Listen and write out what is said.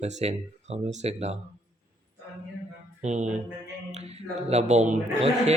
เปอร์เซ็นต์ความรู้สึกเรา ตอนนี้นะคะ อืม มันยัง ระบม โอเค